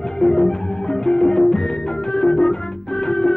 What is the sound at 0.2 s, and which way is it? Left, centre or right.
Music, left.